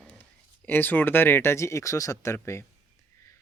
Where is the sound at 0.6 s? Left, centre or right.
Left.